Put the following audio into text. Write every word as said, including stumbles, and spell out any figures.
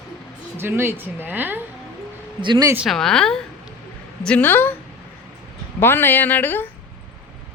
జున్ను ఇచ్చిందా? జున్ను ఇచ్చినావా? జున్ను బాగున్నాయా అని అడుగు.